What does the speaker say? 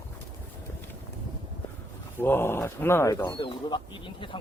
와, 장난 아니다. 근데 오르막길인 세상.